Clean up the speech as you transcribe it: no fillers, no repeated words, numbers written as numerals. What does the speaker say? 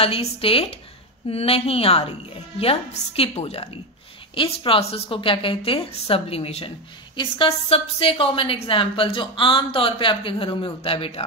वाली स्टेट नहीं आ रही है या स्किप हो जा रही है। इस प्रोसेस को क्या कहते हैं? सब्लिमेशन। इसका सबसे कॉमन एग्जाम्पल जो आमतौर पे आपके घरों में होता है बेटा।